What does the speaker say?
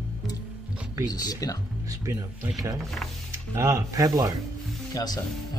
Big spinner. Spinner, okay. Ah, Pablo. Picasso.